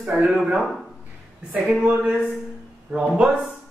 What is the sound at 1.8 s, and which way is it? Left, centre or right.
Speech, centre.